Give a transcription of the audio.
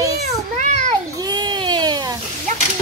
Yeah!